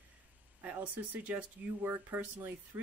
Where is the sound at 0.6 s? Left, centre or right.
Right.